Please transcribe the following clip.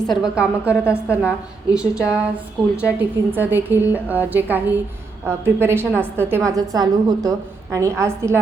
सर्व कामं करत असताना इशूच्या स्कूलच्या टिफिनचं देखील जे काही प्रिपरेशन असतं ते माझं चालू होतं आणि आज तिला.